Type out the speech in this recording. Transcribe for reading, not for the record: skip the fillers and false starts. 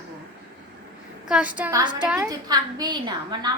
Customer. তার মানে কিছু থাকবেই না, মানে।